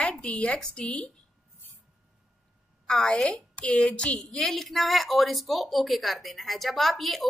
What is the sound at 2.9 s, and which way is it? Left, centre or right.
A woman's voice, centre.